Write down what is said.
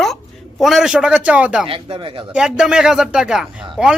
1500 টাকা চাওয়া দাম। একদম 1000। একদম 1000 টাকা। হ্যাঁ।